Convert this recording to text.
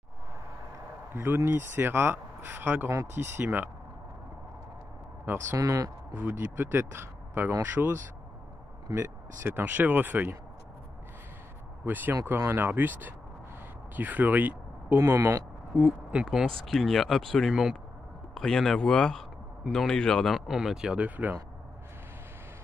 Lonicera fragrantissima. Alors son nom vous dit peut-être pas grand-chose, mais c'est un chèvrefeuille. Voici encore un arbuste qui fleurit au moment où on pense qu'il n'y a absolument rien à voir dans les jardins en matière de fleurs.